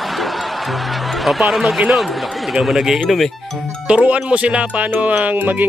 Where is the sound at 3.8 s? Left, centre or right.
Centre.